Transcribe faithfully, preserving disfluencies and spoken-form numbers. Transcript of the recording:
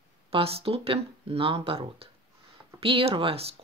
Поступим наоборот. Первая